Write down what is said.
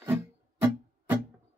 (no speech)